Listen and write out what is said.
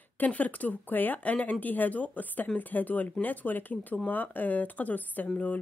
كنفركتو هكايا. أنا عندي هادو، استعملت هادو البنات، ولكن نتوما تقدروا تستعملوا.